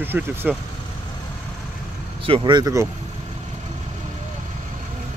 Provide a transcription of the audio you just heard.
Чуть-чуть и все. Все, ready to go.